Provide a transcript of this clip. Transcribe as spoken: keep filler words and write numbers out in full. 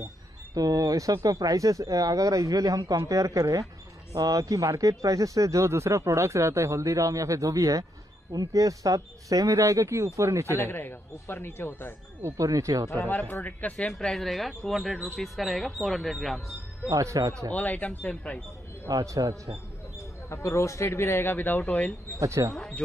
तो इस सब का प्राइसेस अगर यूजुअली हम कंपेयर करें कि मार्केट प्राइसेस से जो दूसरा प्रोडक्ट्स रहता है हल्दीराम या फिर जो भी है उनके साथ सेम ही रहेगा कि ऊपर नीचे अलग रहेगा? ऊपर नीचे होता है, ऊपर नीचे होता है। हमारा प्रोडक्ट का सेम प्राइस रहेगा, two hundred rupees का रहेगा, four hundred grams. अच्छा अच्छा, all item same price. अच्छा अच्छा, आपको रोस्टेड भी रहेगा विदाउट ऑयल। अच्छा। जो।